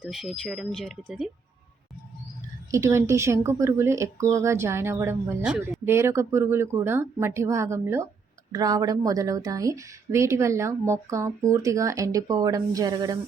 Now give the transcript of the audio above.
Share చేయడం జరుగుతుంది. ఇటువంటి శంకు పురుగులు ఎక్కువగా జాయిన్ అవ్వడం వల్ల వేరొక పురుగులు కూడా మట్టి భాగంలో రావడం మొదలవుతాయి. వీటి వల్ల మొక్క పూర్తిగా ఎండిపోవడం జరగడం.